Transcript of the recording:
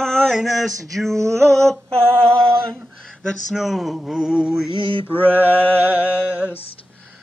Finest jewel upon that snowy breast.